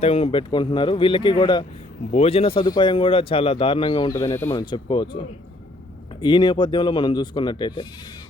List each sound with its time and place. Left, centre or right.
0.0 s speech: left
6.2 s speech: centre